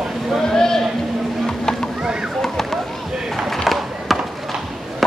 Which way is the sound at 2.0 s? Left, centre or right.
Right.